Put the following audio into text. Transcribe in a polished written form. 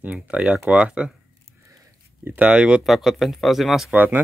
Tá aí a quarta. E tá aí o outro pacote pra gente fazer mais quatro, né?